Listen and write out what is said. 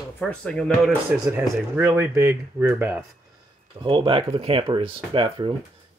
The first thing you'll notice is it has a really big rear bath. The whole back of the camper is bathroom.